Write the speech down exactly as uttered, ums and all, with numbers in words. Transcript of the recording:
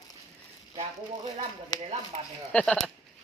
จากกูบ่เคยล่ำก็จะได้ล่ำบัดเนี่ย